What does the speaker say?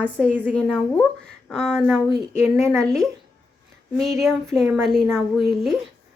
ಸೈಜಿಗೆ ನಾವು ಎಣ್ಣೆಯಲ್ಲಿ ಮೀಡಿಯಮ್ ಫ್ಲೇಮಲ್ಲಿ ನಾವು ಇಲ್ಲಿ.